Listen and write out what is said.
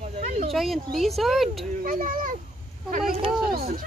Giant lizard. Oh my God.